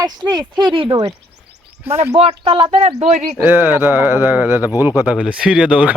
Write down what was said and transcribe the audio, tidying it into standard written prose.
আসলি সিঁড়ি দৌড়, মানে বটতলাতে না দৌড়ি। এটা ভুল কথা কইলে, সিরে দৌড়।